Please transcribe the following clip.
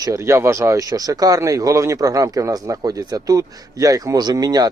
Я вважаю, що шикарний. Головні програмки в нас знаходяться тут. Я їх можу міняти.